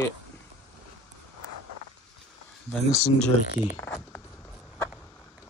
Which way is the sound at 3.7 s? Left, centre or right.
Centre.